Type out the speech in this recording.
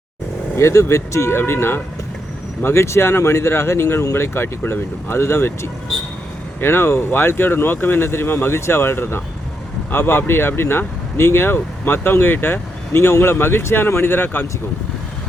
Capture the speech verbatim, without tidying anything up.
எது வெற்றி அப்படின்னா, மகிழ்ச்சியான மனிதராக நீங்கள் உங்களை காட்டிக்கொள்ள வேண்டும். அதுதான் வெற்றி. ஏன்னா வாழ்க்கையோட நோக்கமே என்ன தெரியுமா? மகிழ்ச்சியாக வாழ்கிறது தான். அப்போ அப்படி அப்படின்னா நீங்கள் மற்றவங்ககிட்ட நீங்கள் உங்களை மகிழ்ச்சியான மனிதராக காமிச்சிக்கோங்க.